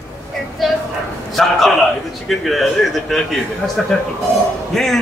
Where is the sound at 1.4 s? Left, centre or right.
Centre.